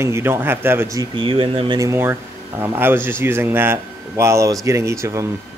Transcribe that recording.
You don't have to have a GPU in them anymore. I was just using that while I was getting each of them.